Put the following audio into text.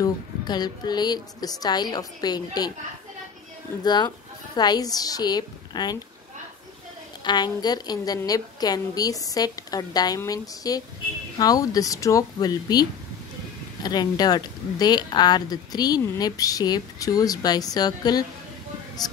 To calculate the style of painting. The size, shape and angle in the nib can be set a dimension how the stroke will be rendered. They are the three nib shape chosen by circle.